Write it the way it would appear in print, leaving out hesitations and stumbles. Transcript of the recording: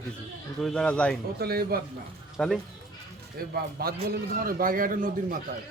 কিন্তু ওই জায়গা যাইনি। ও তাহলে এই বাঁধ না। তাহলে এই বাঁধ বলে তোমার ওই বাগেরহাটা নদীর মাথায়।